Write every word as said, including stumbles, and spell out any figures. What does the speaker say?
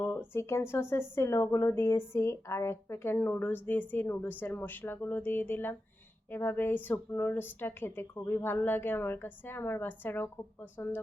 Chicken sausages ছিল, ওগুলো দিয়েছি, আর এক প্যাকেট নুডলস দিয়েছি, নুডলসের মশলাগুলো দিয়ে দিলাম। এভাবে এই স্যুপ নুডলসটা খেতে খুবই ভালো লাগে আমার কাছে, আমার বাচ্চারাও খুব পছন্দ।